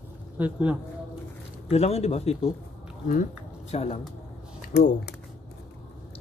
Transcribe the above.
Ay, kuya. Yan lang yun, di ba? C2? Hmm? Siya lang. Oo.